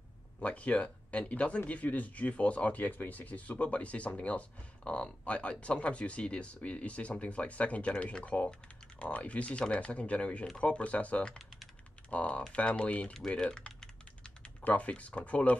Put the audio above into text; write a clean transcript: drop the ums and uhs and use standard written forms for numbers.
Like here, and it doesn't give you this GeForce RTX 2060 Super, but it says something else. Sometimes you see this, you see something like second generation core. If you see something like second generation core processor, family integrated graphics controller.